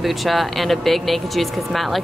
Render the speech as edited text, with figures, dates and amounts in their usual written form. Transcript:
Kombucha and a big naked juice because Matt likes